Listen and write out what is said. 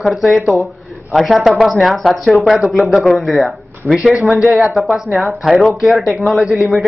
खर्च येतो अशा तपासण्या 700 रुपयात उपलब्ध करून दिल्या. विशेष म्हणजे या तपासण्या थायरोकेअर टेक्नॉलॉजी लिमिटेड.